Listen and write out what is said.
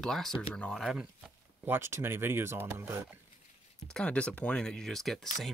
blasters or not. I haven't watched too many videos on them, but it's kind of disappointing that you just get the same